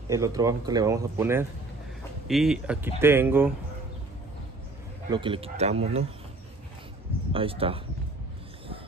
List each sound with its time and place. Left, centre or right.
0.1 s speech: centre
5.1 s speech: centre
7.3 s speech: centre